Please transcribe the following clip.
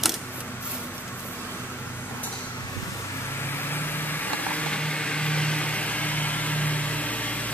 (no speech)